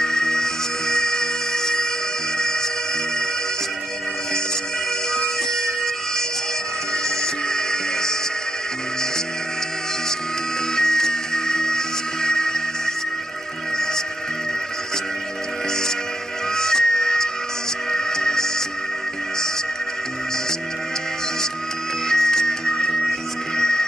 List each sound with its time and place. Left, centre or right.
0.0 s music: centre
5.1 s music: centre
7.4 s music: centre
10.8 s music: centre
16.5 s music: centre
22.1 s music: centre